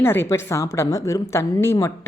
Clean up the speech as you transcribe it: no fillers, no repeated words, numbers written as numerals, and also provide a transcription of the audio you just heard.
நிறைய பேர் சாப்பிடாம வெறும் தண்ணி மட்டும்.